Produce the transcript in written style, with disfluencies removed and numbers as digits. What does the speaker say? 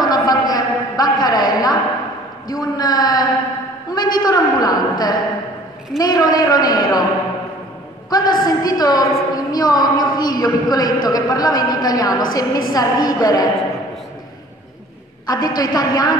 Una bancarella di un venditore ambulante, nero, nero, nero. Quando ha sentito il mio figlio piccoletto che parlava in italiano, si è messo a ridere. Ha detto: italiano?